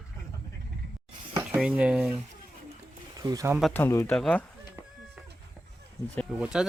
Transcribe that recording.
저희는 저기서 한바탕 놀다가 이제 요거 짜장.